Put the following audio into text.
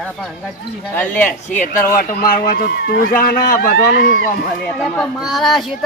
અલે શેતર વાટો મારવા તો તું જા ના, બધાનું શું કામ હલે તમારે? મારા.